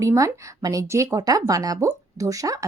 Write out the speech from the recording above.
পরিমাণ, মানে যে কটা বানাবো ধোসা।